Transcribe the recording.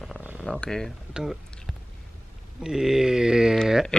Oke, tunggu. Iya.